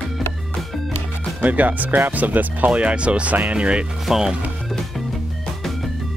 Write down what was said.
We've got scraps of this polyisocyanurate foam.